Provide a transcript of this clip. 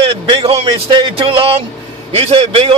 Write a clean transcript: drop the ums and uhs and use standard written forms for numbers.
Big homie stayed too long. You said big